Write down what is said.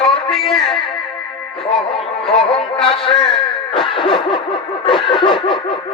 দিয়ে খোহং খোহং কাশে।